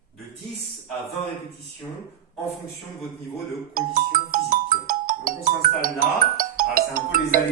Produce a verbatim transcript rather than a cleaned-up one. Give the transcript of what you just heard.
De dix à vingt répétitions en fonction de votre niveau de condition physique. Donc on s'installe là. Alors, c'est un peu les aléas.